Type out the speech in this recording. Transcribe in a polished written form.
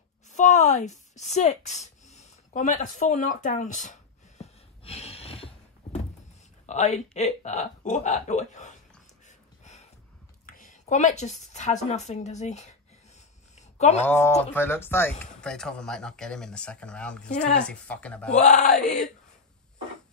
5, 6. Gromit, that's 4 knockdowns. Gromit just has nothing, does he? Gromit, oh, but it looks like Beethoven might not get him in the second round because he's too busy fucking about. Why?